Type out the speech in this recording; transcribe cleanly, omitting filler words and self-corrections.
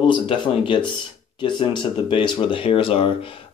It definitely gets into the base where the hairs are.